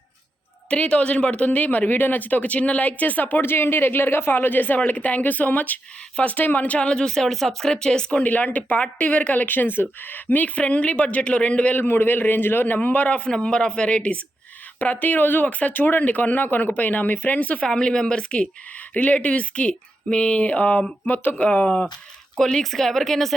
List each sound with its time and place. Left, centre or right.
0.7 s speech: left
3.4 s speech: left; by 8.2 s centre
8.2 s speech: left
13.3 s speech: centre
14.8 s speech: left
17.7 s speech: centre; by 20.8 s left
21.1 s speech: left
21.4 s speech: left
22.4 s speech: centre